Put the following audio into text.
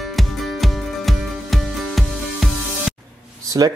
Select